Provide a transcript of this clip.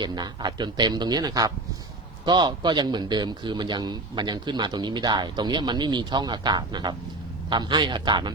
นะอัดจนเต็มตรงนี้นะครับ ก็ยังเหมือนเดิมคือมันยังขึ้นมาตรงนี้ไม่ได้ ตรงนี้มันไม่มีช่องอากาศนะครับ ทำให้อากาศมัน